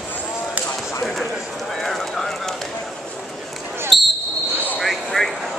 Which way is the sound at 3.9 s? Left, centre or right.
Centre.